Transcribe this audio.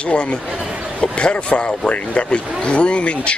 Pedophile ring that was grooming